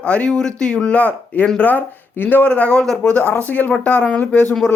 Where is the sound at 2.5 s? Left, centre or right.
Centre.